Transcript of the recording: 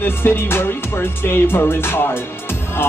The city where he first gave her his heart.